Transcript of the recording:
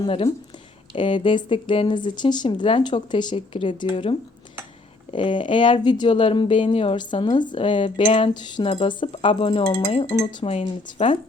Destekleriniz için şimdiden çok teşekkür ediyorum. Eğer videolarımı beğeniyorsanız beğen tuşuna basıp abone olmayı unutmayın lütfen.